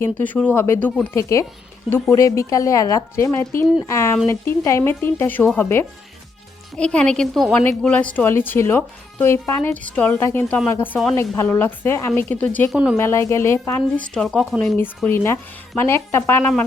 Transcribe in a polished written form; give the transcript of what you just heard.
কিন্তু শুরু হবে দুপুর থেকে, দুপুরে, বিকালে আর রাত্রে, মানে তিন টাইমে তিনটা শো হবে। এখানে কিন্তু অনেকগুলো স্টলই ছিল। তো এই পানের স্টলটা কিন্তু আমার কাছে অনেক ভালো লাগছে। আমি কিন্তু যে কোনো মেলায় গেলে পানের স্টল কখনোই মিস করি না, মানে একটা পান আমার।